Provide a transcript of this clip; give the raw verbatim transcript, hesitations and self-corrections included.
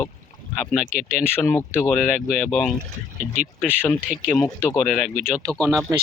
আপনাকে টেনশন মুক্ত করে রাখবে এবং ডিপ্রেশন থেকে মুক্ত করে রাখবে। যতক্ষণ আপনি।